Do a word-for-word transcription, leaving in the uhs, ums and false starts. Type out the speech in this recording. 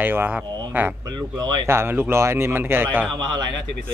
กว่าครับ อ๋อ ครับ มันลูกร้อย ใช่มันลูกร้อยนี่มันแค่ เท่าไหร่ ก็ นะเอามาเท่าไหร่นะที่ไปซื้อ